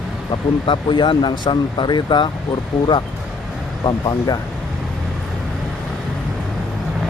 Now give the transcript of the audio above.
Papunta po yan ng Santa Rita or Porac, Pampanga.